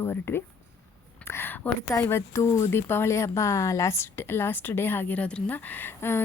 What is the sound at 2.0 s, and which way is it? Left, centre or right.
Speech, left.